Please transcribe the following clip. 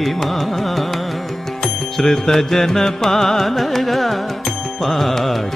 മാം ശ്രുതജനപാലക പാഹി.